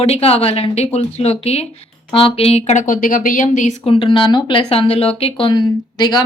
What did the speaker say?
పొడి కావాలండి పులుసులోకి. ఇక్కడ కొద్దిగా బియ్యం తీసుకుంటున్నాను. ప్లస్ అందులోకి కొద్దిగా.